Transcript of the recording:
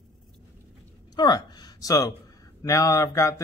All right, so now I've got